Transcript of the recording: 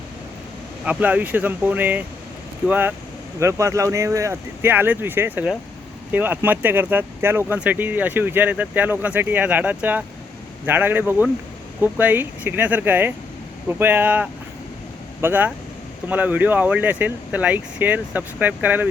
आपलं आयुष्य संपवणे किंवा गळफास लावणे, ते आलेच विषय सगळं. ते आत्महत्या करतात, त्या लोकांसाठी असे विचार येतात. त्या लोकांसाठी ह्या झाडाकडे बघून खूप काही शिकण्यासारखं आहे. कृपया बघा. तुम्हाला व्हिडिओ आवडले असेल तर like, share, subscribe करायला.